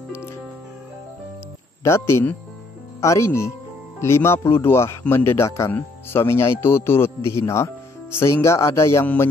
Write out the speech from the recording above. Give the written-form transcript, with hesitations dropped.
Datin Arini 52 mendedahkan suaminya itu turut dihina sehingga ada yang